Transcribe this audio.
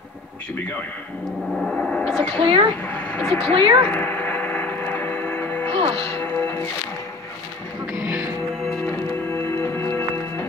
You should be going. Is it clear? Is it clear? Oh. Okay.